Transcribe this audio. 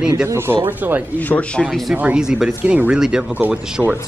Getting difficult. Shorts are like easy. Shorts should be super easy, but it's getting really difficult with the shorts.